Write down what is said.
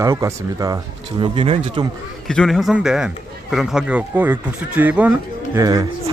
나올 것 같습니다. 지금 여기는 이제 좀 기존에 형성된 그런 가게 같고, 여기 국수집은 예,